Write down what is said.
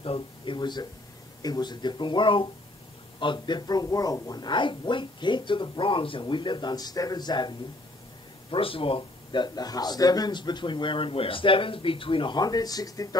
It was a different world. A different world. When I came to the Bronx and we lived on Stebbins Avenue, first of all, the house. Stebbins between where and where? Stebbins between 163rd.